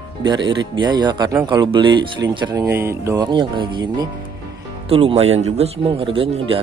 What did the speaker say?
Biar irit biaya, karena kalau beli selincernya doang yang kayak gini itu lumayan juga sih mang harganya, di